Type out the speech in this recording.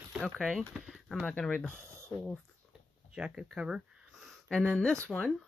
Okay, I'm not going to read the whole jacket cover. And then this one.